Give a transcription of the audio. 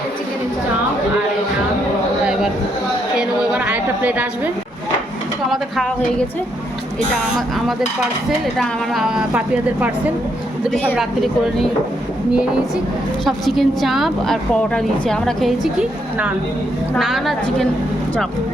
Chicken চাপ আর এই নান আমরা এবার খেয়ে নেবো। এবার আরেকটা প্লেট আসবে। তো আমাদের খাওয়া হয়ে গেছে। এটা আমাদের পার্সেল, এটা আমার পাপিয়াদের পার্সেল। দুটো সব রাত্রি করে নিয়ে নিয়েছি। সব চিকেন চাপ আর পরোটা নিয়েছি। আমরা খেয়েছি কি নান, নান আর চিকেন চাপ।